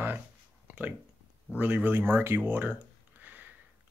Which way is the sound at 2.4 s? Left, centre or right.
Right.